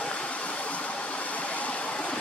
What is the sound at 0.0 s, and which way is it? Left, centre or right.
Vehicle, left.